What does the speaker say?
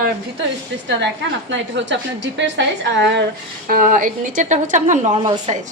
আর ভিতর স্পেসটা দেখেন আপনার, এটা হচ্ছে আপনার ডিপের সাইজ, আর এর নিচেরটা হচ্ছে আপনার নর্মাল সাইজ।